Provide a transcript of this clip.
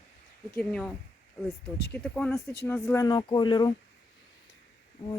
Які в нього листочки такого насиченого зеленого кольору. Ось.